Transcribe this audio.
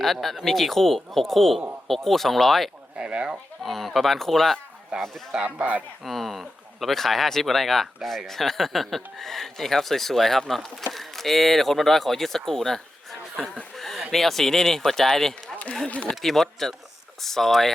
อ่ะมีกี่คู่หกคู่หกคู่200 ใช่แล้ว ประมาณคู่ละ 33 บาท เราไปขาย50ก็ได้ก่ะ ได้ครับ นี่ครับสวยๆครับเนาะเอ๊ะเดี๋ยวคนบนดอยขอยึดสักกูนะ นี่เอาสีนี่นี่หัวใจนี่พี่มดจะซอย